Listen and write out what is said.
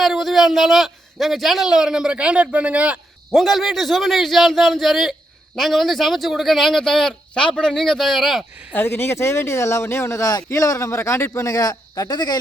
மாதிரி உதவியாக இருந்தாலும் எங்கள் சேனலில் வர நம்பரை கான்டாக்ட் பண்ணுங்கள். உங்கள் வீட்டு சுப நிகழ்ச்சியாக இருந்தாலும் சரி, நாங்கள் வந்து சமைச்சு கொடுக்க நாங்கள் தயார். சாப்பிட நீங்கள் தயாரா? அதுக்கு நீங்கள் செய்ய வேண்டியதெல்லாம் ஒன்றே ஒன்று தான். கீழே வர நம்பரை கான்டாக்ட் பண்ணுங்கள். கட்டது கையில்.